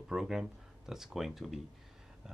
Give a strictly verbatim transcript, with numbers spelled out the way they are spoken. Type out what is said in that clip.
Program that's going to be.